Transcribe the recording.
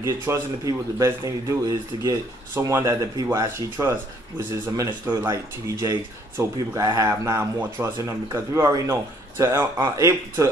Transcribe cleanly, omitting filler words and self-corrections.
Get trust in the people, the best thing to do is to get someone that the people actually trust, which is a minister like T.D. Jakes, so people can have now more trust in them, because we already know to